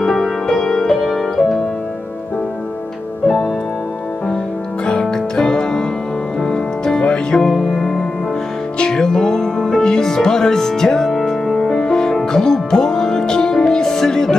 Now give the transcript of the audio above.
Когда твое чело избороздят глубокими следами.